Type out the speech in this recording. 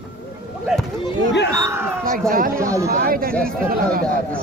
Strike जालीमा फाइदा।